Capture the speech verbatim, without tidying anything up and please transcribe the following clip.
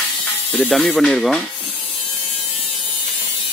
இது டம்மி பண்ணியிருக்கோம்.